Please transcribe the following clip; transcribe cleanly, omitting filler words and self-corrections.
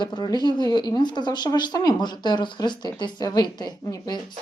Про релігію, і він сказав, що ви ж самі можете розхреститися, вийти ніби.